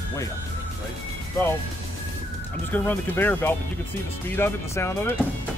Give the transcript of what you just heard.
Way up there, right? So I'm just going to run the conveyor belt, but you can see the speed of it and the sound of it.